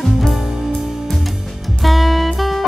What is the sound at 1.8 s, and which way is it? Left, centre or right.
Music, centre.